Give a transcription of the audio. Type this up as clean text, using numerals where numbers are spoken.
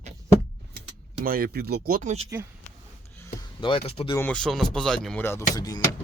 Має підлокотнички. Давайте ж подивимося, що в нас по задньому ряду сидіння.